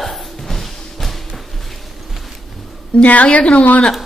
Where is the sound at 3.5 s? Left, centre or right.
Left.